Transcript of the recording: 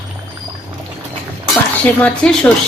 পার্শে মাছের সর্ষে।